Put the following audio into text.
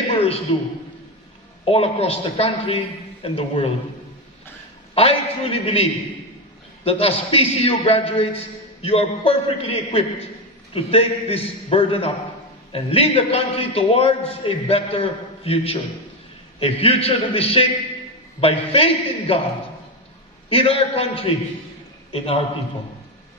Laborers do all across the country and the world. I truly believe that as PCU graduates, you are perfectly equipped to take this burden up and lead the country towards a better future. A future that is shaped by faith in God, in our country, in our people.